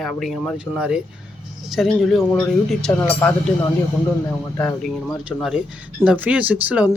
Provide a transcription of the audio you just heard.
அப்படிங்கிற மாதிரி சொன்னார். சரின்னு சொல்லி உங்களோட யூடியூப் சேனலை பார்த்துட்டு இந்த வண்டியை கொண்டு வந்தேன் உங்கள்கிட்ட அப்படிங்கிற மாதிரி சொன்னார். இந்த BS6ல் வந்து.